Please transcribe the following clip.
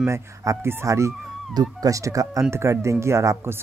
में आपकी सारी दुख कष्ट का अंत कर देंगी और आपको।